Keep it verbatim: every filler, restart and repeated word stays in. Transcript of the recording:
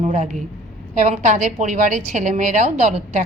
অনুরাগী এবং তাদের পরিবারের ছেলেমেয়েরাও দলত্যাগ।